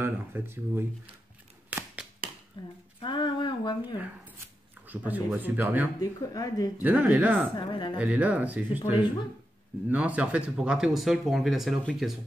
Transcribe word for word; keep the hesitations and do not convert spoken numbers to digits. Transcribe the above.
Là, en fait, si vous voyez. Ah ouais, on voit mieux là. Je sais pas si on voit super bien. Déco... Ah, des... Non, non, elle est là. Ah ouais, là, là. Elle est là, c'est juste. Pour les joints. Non, c'est en fait pour gratter au sol pour enlever la saloperie qu'il y a sur.